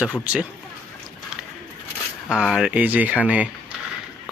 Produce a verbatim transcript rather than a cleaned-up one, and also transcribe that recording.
ফুটছে। আর এই যে এখানে।